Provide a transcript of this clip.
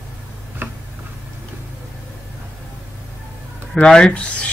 Right.